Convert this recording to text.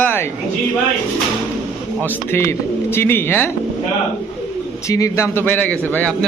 ভাই। জি ভাই। অস্থির চিনি, হ্যাঁ। হ্যাঁ। চিনির দাম তো বেড়ে গেছে ভাই, আপনি।